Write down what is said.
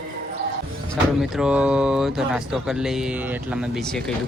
સારું મિત્રો, તો નાસ્તો કરી લઈએ. એટલામાં બીજી કઈ.